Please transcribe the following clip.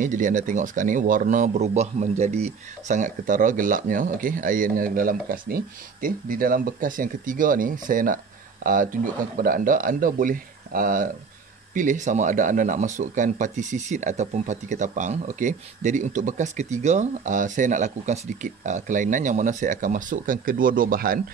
Jadi anda tengok sekarang ni warna berubah menjadi sangat ketara gelapnya, okey, airnya dalam bekas ni. Okey, di dalam bekas yang ketiga ni saya nak tunjukkan kepada anda, anda boleh pilih sama ada anda nak masukkan pati sisit ataupun pati ketapang. Okey. Jadi untuk bekas ketiga, saya nak lakukan sedikit kelainan yang mana saya akan masukkan kedua-dua bahan.